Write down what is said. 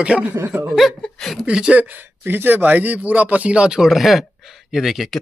क्या? पीछे पीछे भाई जी पूरा पसीना छोड़ रहे हैं। ये देखिए।